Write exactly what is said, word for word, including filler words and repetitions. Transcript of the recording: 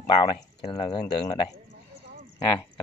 Bào này, cho nên là cái hiện tượng là đây. À.